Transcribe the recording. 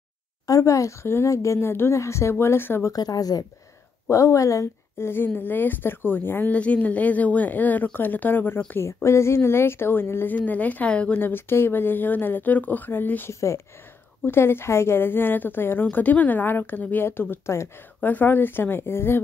أربعة يدخلون الجنة دون حساب ولا سابقة عذاب. وأولا الذين لا يسترقون، يعني الذين لا يذهبون إلى الرقى لطلب الرقية. والذين لا يكتئون، الذين لا يتعالجون بالكي بل يلجؤون لطرق أخرى للشفاء. وثالث حاجة الذين لا يتطيرون. قديما العرب كانوا بيأتوا بالطير ويرفعون للسماء، إذا ذهب.